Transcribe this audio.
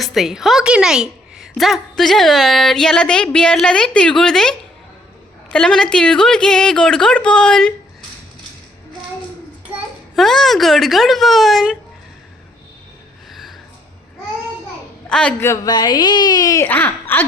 असते, हो की नाही? जा तुझ्या याला दे, बियरला दे, तिळगुळ दे. त्याला म्हणा, तिळगुळ घे, गोड गोड बोल. हा, गोड गोड बोल. अग बाई, हा.